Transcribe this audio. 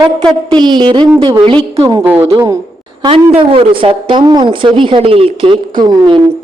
உறக்கத்தில் இருந்து விழிக்கும் போதும் அந்த ஒரு சத்தம் உன் செவிகளில் கேட்கும் என்.